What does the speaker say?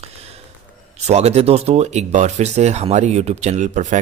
स्वागत है दोस्तों एक बार फिर से हमारे YouTube channel perfect.